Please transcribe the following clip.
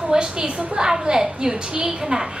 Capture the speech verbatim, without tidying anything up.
Full เอช ดี Super AMOLED อยู่ที่ขนาด